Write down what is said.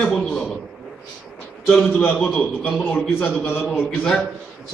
Phone करू आपण. चल, मी तुला दाखवतो. दुकान पण ओळखीचं आहे, दुकानदार पण ओळखीचा आहे.